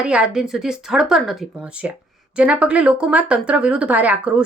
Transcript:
આજ દિન સુધી સ્થળ પર નથી પહોંચ્યા, જેના પગલે લોકોમાં તંત્ર વિરુદ્ધ ભારે આક્રોશ.